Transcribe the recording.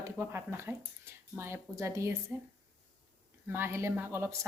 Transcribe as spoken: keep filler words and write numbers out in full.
ৰাতিপুৱা ভাত নাখায়। মায়ে পূজা দি আছে। মা আহিলে মাক অলপ চাহ।